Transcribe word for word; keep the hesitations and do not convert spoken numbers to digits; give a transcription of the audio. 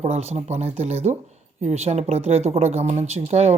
పడాల్సిన పని అయితే లేదు. ఈ విషయాన్ని ప్రతి రైతు కూడా గమనించి ఇంకా.